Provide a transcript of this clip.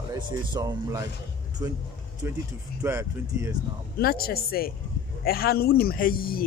Let's say some like 20 to 12, 20 years now. Na kyerɛ sɛ ɛha no wonim ha yie.